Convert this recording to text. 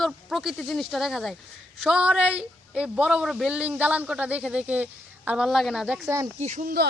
প্রকৃতি জিনিসটা দেখা যায়। শহরেই এই বড় বড় বিল্ডিং দালান কোঠা দেখে দেখে আর ভালো লাগে না। দেখছেন কি সুন্দর।